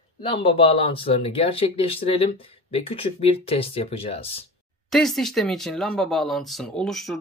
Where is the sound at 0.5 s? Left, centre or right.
Centre.